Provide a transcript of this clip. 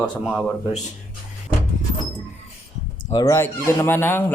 Sa mga workers. Alright, dito naman ang